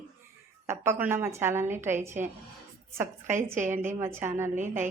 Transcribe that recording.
తప్పకుండా మా ఛానల్ని సబ్స్క్రైబ్ చేయండి. మా ఛానల్ని లైక్.